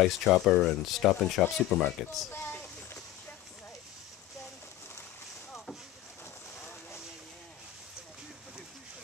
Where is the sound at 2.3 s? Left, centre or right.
Left.